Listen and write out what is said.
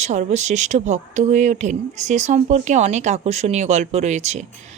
সর্বশ্রেষ্ঠ ভক্ত হয়ে ওঠেন সে সম্পর্কে অনেক আকর্ষণীয় গল্প রয়েছে।